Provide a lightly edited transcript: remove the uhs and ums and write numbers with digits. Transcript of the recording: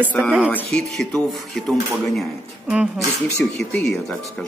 Это хит хитов хитом погоняет. Здесь не все хиты, я так скажу.